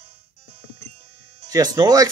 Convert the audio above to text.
So yeah, Snorlax